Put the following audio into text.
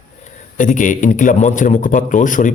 এদিকে ইনকিলাব মঞ্চের মুখপাত্র শরীফ।